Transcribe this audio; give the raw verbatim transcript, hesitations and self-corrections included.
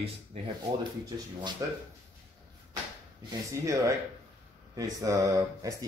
They have all the features you wanted. You can see here, right? There's a S D.